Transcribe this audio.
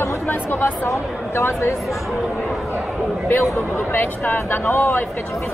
Muito na escovação, então às vezes o pelo do pet dá nó e fica difícil.